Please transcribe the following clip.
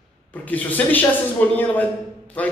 Porque se você lixar essas bolinhas, ela vai